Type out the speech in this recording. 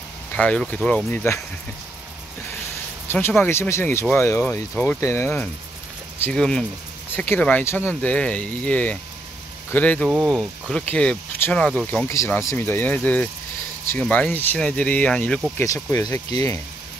다 이렇게 돌아옵니다. 촘촘하게 심으시는 게 좋아요. 이 더울 때는 지금 새끼를 많이 쳤는데 이게 그래도 그렇게 붙여놔도 그렇게 엉키진 않습니다. 얘네들 지금 많이 친 애들이 한 7개 쳤고요, 새끼.